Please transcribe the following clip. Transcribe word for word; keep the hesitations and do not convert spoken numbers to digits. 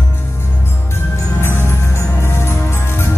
(no speech)